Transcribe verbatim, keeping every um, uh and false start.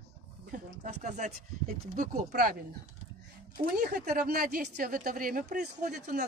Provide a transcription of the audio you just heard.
Быком. Так сказать, этим быком, правильно. У них это равноденствие в это время происходит у нас.